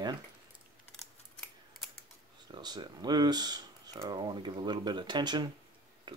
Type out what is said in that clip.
Still sitting loose, so I want to give a little bit of tension to